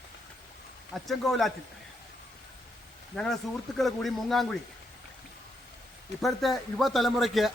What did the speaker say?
അച്ചൻകോവിലാറ്റിൽ ഞങ്ങളുടെ സുഹൃത്തുക്കൾ കൂടി മുങ്ങാങ്കുഴി. ഇപ്പോഴത്തെ യുവതലമുറയ്ക്ക്